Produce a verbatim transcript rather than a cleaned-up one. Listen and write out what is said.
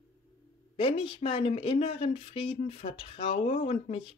Wenn ich meinem inneren Frieden vertraue und mich